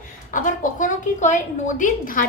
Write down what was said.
আবার কখনো কি কয় নদীর ধারে।